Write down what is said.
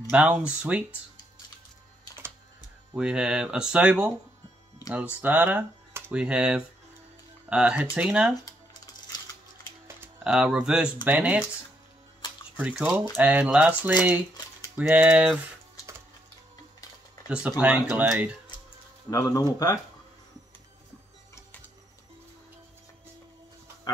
Bounsweet. We have a Sobble, another starter. We have Hatenna, Reverse Banette. It's pretty cool. And lastly, we have just a plain Gallade. Another normal pack.